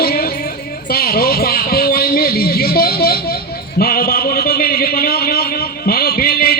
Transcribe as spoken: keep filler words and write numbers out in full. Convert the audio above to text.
તારો બાપો અહીં મેલી ગયો તો. મારો બાપો નતો મેલી ગયો, પણ મારો ભેલ લઈ.